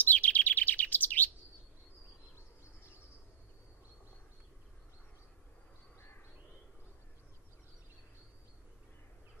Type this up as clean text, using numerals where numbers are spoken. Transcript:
(no speech)